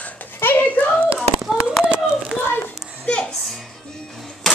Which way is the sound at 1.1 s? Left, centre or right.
Centre.